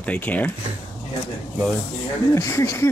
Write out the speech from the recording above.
They care. Nothing.